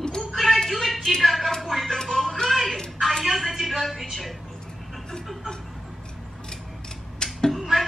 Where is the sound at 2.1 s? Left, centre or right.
Centre.